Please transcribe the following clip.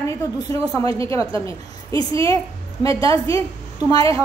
नहीं तो दूसरे को समझने के मतलब नहीं। इसलिए मैं 10 दिन तुम्हारे।